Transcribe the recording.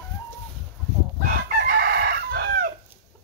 (no speech)